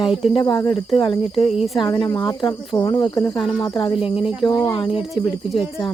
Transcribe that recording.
ലൈറ്റിന്റെ ഭാഗം എടുത്ത് കളഞ്ഞിട്ട് ഈ സാധനം മാത്രം, ഫോൺ വെക്കുന്ന സാധനം മാത്രം അതിലെങ്ങനെയൊക്കെയോ ആണിയടിച്ച് പിടിപ്പിച്ച് വെച്ചതാണ്.